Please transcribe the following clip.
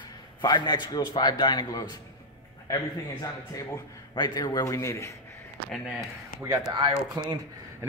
5 Nexgrills, 5 Dynaglows. Everything is on the table right there where we need it. And then we got the aisle cleaned. And